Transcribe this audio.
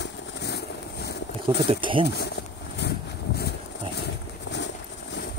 Like, look at the tin. Like,